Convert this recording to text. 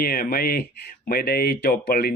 ไม่ได้จบปริญ